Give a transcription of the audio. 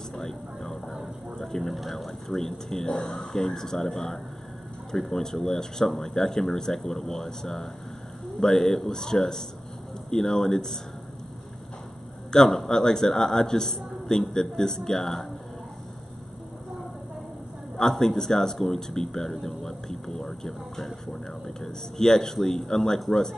Like, I don't know, I can't remember now, like 3 and 10 games decided by 3 points or less or something like that. I can't remember exactly what it was. But it was just, you know, and it's, I don't know. Like I said, I just think that this guy, I think this guy is going to be better than what people are giving him credit for now, because he actually, unlike Russ,